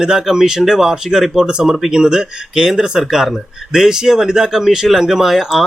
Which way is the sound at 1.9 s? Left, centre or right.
Centre.